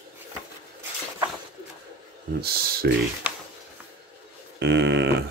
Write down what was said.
Let's see.